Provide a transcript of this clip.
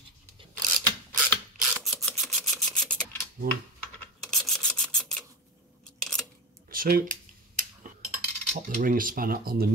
One, two. Pop the ring spanner on the